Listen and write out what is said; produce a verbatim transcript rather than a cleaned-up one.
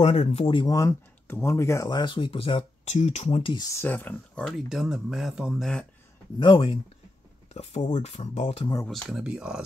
hundred forty-one. The one we got last week was out two twenty-seven. Already done the math on that, knowing the forward from Baltimore was gonna be Oz.